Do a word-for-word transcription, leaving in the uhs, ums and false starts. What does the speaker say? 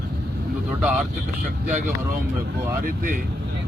ಒಂದು ದೊಡ್ಡ ಆರ್ಥಿಕ ಶಕ್ತಿಯಾಗಿ ಹೊರಹೊಮ್ಮಬೇಕು. ಆ ರೀತಿ.